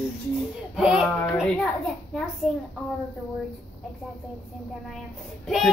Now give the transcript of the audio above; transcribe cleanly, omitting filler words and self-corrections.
Party. No, yeah, now sing all of the words exactly at the same time I am.